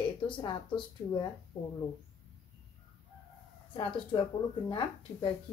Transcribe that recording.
Yaitu 120. 120 genap dibagi